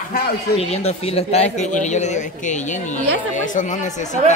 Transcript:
Pidiendo filo está, es que, y yo le digo, es que Jenny, eso no necesita.